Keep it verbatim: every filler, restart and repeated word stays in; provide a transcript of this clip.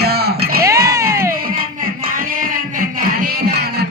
ஏய்.